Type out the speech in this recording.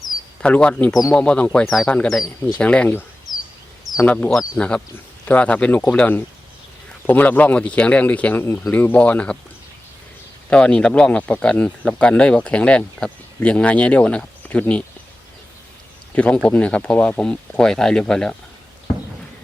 ถ้าลูกออดนี่ผมบ่ต้องไขว้สายพันธุ์ก็ได้มีแข็งแรงอยู่ สำหรับลูกออดนะครับ แต่ว่าถ้าเป็นลูกกบแล้วนี่ ผมรับรองว่าสิแข็งแรงหรือแข็งหรือบ่นะครับ แต่ว่านี่รับรองรับประกันได้ว่าแข็งแรงครับเลี้ยงง่ายง่ายเร็วนะครับ ชุดนี้ ชุดของผมเนี่ยครับเพราะว่าผมไขว้สายเรียบร้อยแล้ว